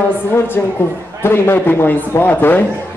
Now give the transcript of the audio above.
Să mergem cu 3 metri mai în spate.